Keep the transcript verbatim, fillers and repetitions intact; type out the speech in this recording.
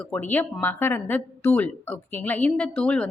கூடிய மகரந்த தூள், ஓகேங்களா? இந்த தூள் வந்து.